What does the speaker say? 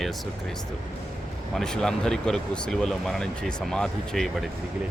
యేసుక్రీస్తు మనుషులందరి కొరకు సిలువలో మరణించి సమాధి చేయబడి తిరిగి.